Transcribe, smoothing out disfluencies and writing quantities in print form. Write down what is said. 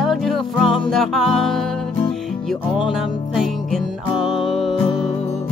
You from the heart, you all I'm thinking of.